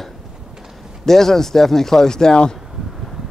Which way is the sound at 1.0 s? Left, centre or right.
Centre.